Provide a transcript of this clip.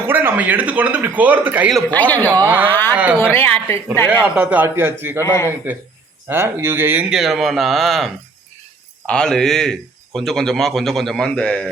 கூட நம்ம எடுத்து கொண்டு வந்து இப்படி கோர்த்து கையில ஐயோ, போடணும். ஆட்டு ஒரே ஆட்டு. ஒரே ஆட்டாத்தை ஆட்டியாச்சு கண்ணாங்கிட்டு. இவங்க எங்க கிளம்புனா ஆளு கொஞ்சம் கொஞ்சமா கொஞ்சம் கொஞ்சமா இந்த.